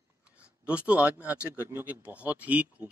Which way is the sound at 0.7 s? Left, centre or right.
Centre.